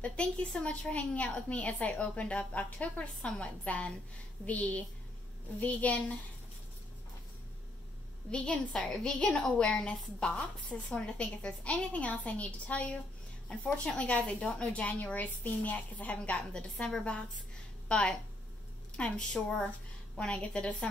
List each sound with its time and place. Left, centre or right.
0.0 s a woman's voice: left
8.3 s a woman's voice: left